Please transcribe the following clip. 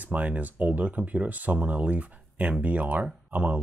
Mine is older computer, so I'm gonna leave MBR. I'm gonna